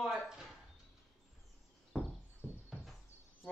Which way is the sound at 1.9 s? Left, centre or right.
Centre.